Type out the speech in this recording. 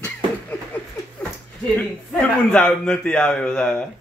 Jaden, fè Tout moun sa yo m nan te avè yo, Sarah.